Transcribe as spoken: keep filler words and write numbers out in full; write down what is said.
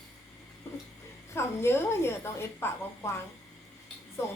คำเยอะเยอะต้องเอ็ดปากกว้างๆส่ง